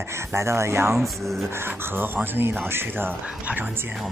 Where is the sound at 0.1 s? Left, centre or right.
Right.